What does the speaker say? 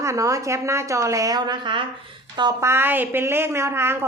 ค่ะเนาะแคปหน้าจอแล้วนะคะ ต่อไปเป็นเลขแนวทาง